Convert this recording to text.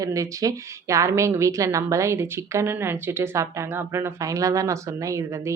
இருந்துச்சு. யாருமே எங்கள் வீட்டில் நம்பலை, இது சிக்கனுன்னு நினச்சிட்டு சாப்பிட்டாங்க. அப்புறம் நான் ஃபைனலாக தான் நான் சொன்னேன், இது வந்து.